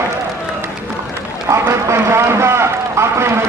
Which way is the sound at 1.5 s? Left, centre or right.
Right.